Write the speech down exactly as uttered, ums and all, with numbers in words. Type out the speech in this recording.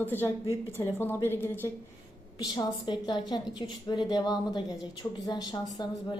Büyük bir telefon haberi gelecek. Bir şans beklerken iki üç böyle devamı da gelecek. Çok güzel şanslarınız böyle.